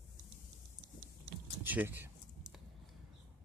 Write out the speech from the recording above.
Check.